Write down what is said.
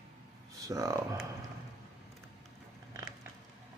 So.